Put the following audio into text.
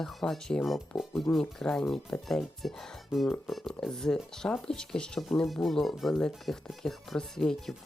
Захвачуємо по одній крайній петельці з шапочки, щоб не було великих таких просвітів.